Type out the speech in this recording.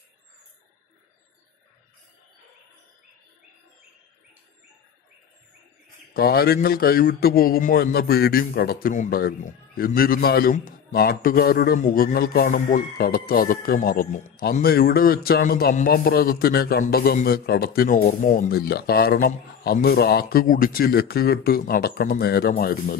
കാര്യങ്ങൾ കൈവിട്ടു പോകുമോ എന്ന പേടിയും കടത്തിനുണ്ടായിരുന്നു. എന്നിരുന്നാലും നാട്ടുകാരുടെ മുഖങ്ങൾ കാണുമ്പോൾ കടത്ത് അതൊക്കെ മറന്നു. അന്ന് എവിടെ വെച്ചാണ് തമ്പാൻ പ്രേതത്തിനെ കണ്ടതെന്ന് കടത്തിന് ഓർമ്മ വന്നില്ല. കാരണം അന്ന് റാക്ക് കുടിച്ച് ലക്ക് കെട്ട് നടക്കണ നേരമായിരുന്നല്ലോ.